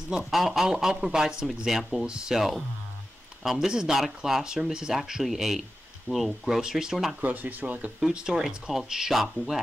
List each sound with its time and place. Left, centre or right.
0.1 s speech: centre
7.2 s speech: right
8.0 s speech: centre